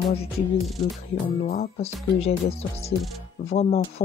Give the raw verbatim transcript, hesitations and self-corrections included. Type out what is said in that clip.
Moi, j'utilise le crayon noir parce que j'ai des sourcils vraiment foncés.